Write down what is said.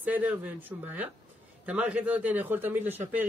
בסדר ואין שום בעיה. את המערכת הזאת אני יכול תמיד לשפר.